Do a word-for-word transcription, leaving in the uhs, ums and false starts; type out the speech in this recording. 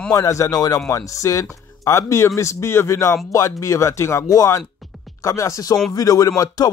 Manners you know, you know, man. Saying, I be a misbehaving and bad behavior thing I go on. Come here, I see some video with them a top.